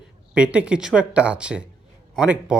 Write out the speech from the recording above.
পেটে কিছু একটা আছে, অনেক বড়।